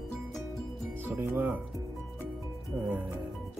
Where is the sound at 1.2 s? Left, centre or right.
Right.